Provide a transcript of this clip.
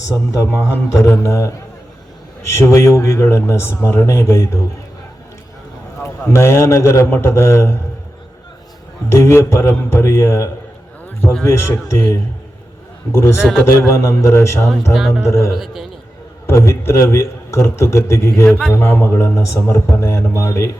ಸಂತ ಮಹಂತರನ್ನ, ಶಿವಯೋಗಿಗಳನ್ನು ಸ್ಮರಣೆಗೈದು ನಯಾನಗರ ಮಠದ ದಿವ್ಯ ಪರಂಪರೆಯ ಭವ್ಯ ಶಕ್ತಿ ಗುರು ಸುಖದೇವಾನಂದರ ಶಾಂತಾನಂದರ ಪವಿತ್ರ ಕರ್ತುಗದ್ದಿಗೆಗೆ ಪ್ರಣಾಮಗಳನ್ನು ಸಮರ್ಪಣೆಯನ್ನು ಮಾಡಿ.